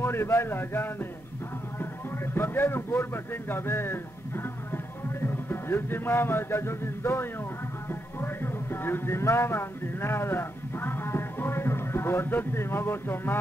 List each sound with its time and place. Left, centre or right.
0.0 s a man's voice: left
2.3 s a man's voice: left
5.2 s music: left
7.9 s a sound: left